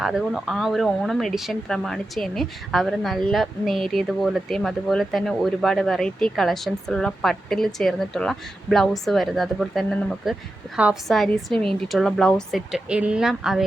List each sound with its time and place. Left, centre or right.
0.0 s speech: centre